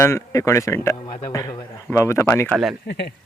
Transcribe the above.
19 मिनिटं. माझा बरोबर आहे. बाबूचा पाणी खाल्यान.